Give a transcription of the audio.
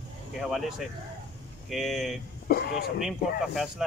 के हवाले से कि जो सुप्रीम कोर्ट का फ़ैसला।